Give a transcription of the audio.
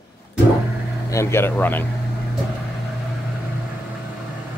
and get it running.